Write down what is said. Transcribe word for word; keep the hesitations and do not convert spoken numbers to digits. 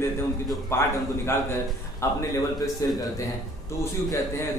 लेते हैं, उनके जो पार्ट है उनको निकाल कर अपने लेवल पे सेल करते हैं, तो उसी को कहते हैं।